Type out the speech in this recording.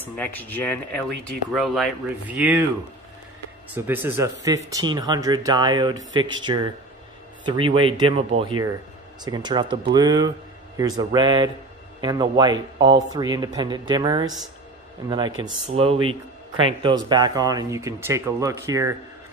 NexJen LED grow light review. So this is a 1500 diode fixture, three-way dimmable here. So you can turn off the blue, here's the red, and the white, all three independent dimmers. And then I can slowly crank those back on and you can take a look here.